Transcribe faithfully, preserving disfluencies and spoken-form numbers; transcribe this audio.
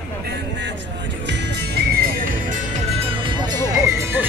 Benned vagyok.